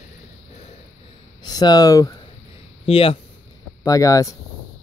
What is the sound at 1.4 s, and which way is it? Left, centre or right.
Speech, centre.